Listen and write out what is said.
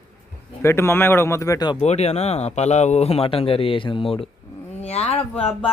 పెట్టు మా అమ్మాయి కూడా ఒక ముద్ద పెట్టు. ఆ బోటి అను పలావు మటన్ కర్రీ చేసింది మూడు. ఏడ అబ్బా.